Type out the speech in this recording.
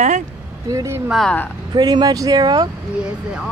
Pretty much. Pretty much zero? Yes.